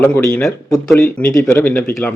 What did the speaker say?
பழங்குடியினர் புத்தொழில் நிதி பெற விண்ணப்பிக்கலாம்.